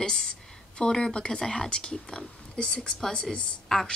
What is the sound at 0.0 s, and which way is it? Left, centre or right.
A woman's voice, left.